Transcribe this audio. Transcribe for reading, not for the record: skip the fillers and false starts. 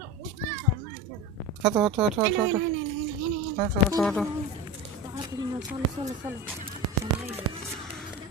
হাঁটো হাঁটো হাঁটো হাঁটো হাঁটো হাঁটো হাঁটো হাঁটো। তাড়াতাড়ি না, চলো চলো চলো।